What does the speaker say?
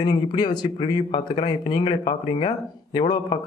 நீங்கள் இப்படியே வச்சு ப்ரிவியூ பார்த்துக்கலாம். இப்போ நீங்களே பார்க்குறீங்க எவ்வளோ.